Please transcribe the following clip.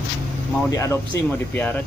Mau diadopsi, mau dipiara.